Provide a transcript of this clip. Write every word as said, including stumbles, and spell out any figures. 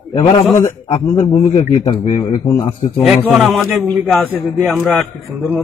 এবার আপনাদের আপনাদের ভূমিকা কি থাকবে এখন আজকে? এখন আমাদের ভূমিকা আছে, যদি আমরা সুন্দর।